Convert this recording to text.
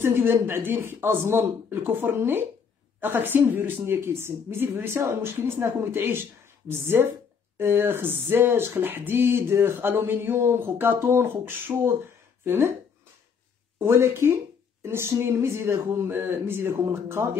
Usan-d iwdan beɛdin, aẓmen lkufr-nni, aqa ksin lvirus-nni akid-sen. Mizi lvirus-a, lmuckil-nnes annahu itɛic bezzaf x zzaj, x leḥdid, x aluminium, x ukarṭun, x ukeccuḍ, fehmet? Walakin neccnin mizi dakum neqqar,